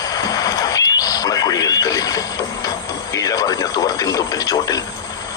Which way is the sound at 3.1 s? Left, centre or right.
Left.